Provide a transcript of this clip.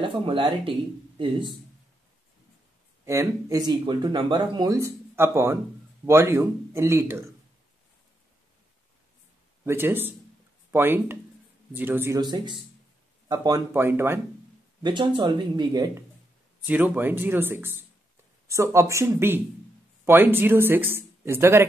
For molarity is M is equal to number of moles upon volume in liter, which is 0.006 upon 0.1, which on solving we get 0.06. So option B, 0.06 is the correct.